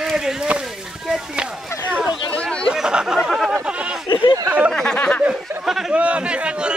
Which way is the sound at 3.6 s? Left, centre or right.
Right.